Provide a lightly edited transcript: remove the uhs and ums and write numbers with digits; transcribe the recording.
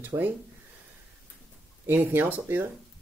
Between. Anything else up there though?